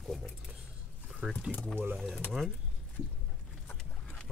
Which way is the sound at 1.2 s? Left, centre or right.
Centre.